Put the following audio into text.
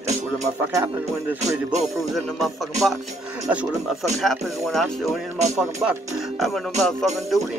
That's what the motherfucker happens when this crazy bulletproof's in the motherfucking box. That's what the motherfucker happens when I'm still in the motherfucking box. I'm in the motherfucking duty.